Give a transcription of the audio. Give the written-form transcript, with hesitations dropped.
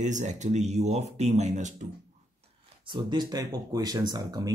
Is actually u of t minus 2. So this type of questions are coming.